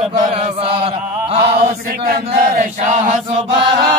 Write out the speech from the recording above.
بر وارا، آئو سڪندر شاهه سوڀارا.